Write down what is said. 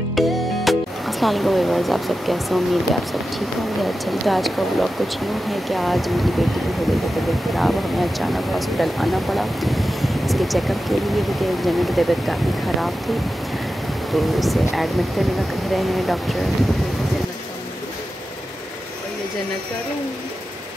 अस्सलाम वालेकुम व्यूअर्स, आप सब कैसे? उम्मीद है आप सब ठीक होंगे। अच्छा जी, तो आज का व्लॉग कुछ यूँ है कि आज मेरी बेटी की हो गई है तबीयत ख़राब, हमें अचानक हॉस्पिटल आना पड़ा इसके चेकअप के लिए, क्योंकि जन्नत की तबीयत काफ़ी ख़राब थी, तो इसे एडमिट करने का कह रहे हैं डॉक्टर। और ये जन्नत का रूम।